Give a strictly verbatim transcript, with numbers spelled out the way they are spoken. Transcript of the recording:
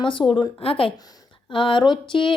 सोडून. हा काय रोजची.